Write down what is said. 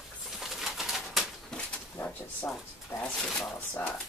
Not just socks, basketball socks.